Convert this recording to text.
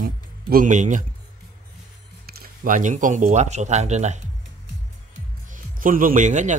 Vương miện nha. Và những con bộ áp sổ than trên này full vương miện hết nha.